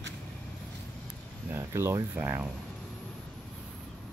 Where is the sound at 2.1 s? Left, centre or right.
Right.